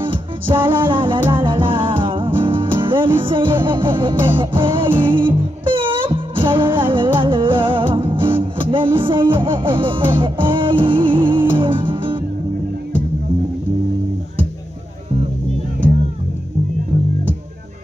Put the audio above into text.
Ja la la la la la la. Let me say yeah, eh, eh, eh, eh, eh, eh. Bam. Ja la la la la la la. Let me say yeah, eh, eh, eh, eh, eh, eh.